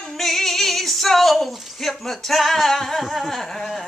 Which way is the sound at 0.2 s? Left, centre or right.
Centre.